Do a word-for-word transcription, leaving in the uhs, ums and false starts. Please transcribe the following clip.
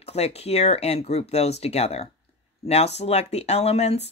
Click here and group those together. Now select the elements.